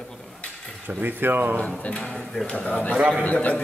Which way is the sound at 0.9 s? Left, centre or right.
Right.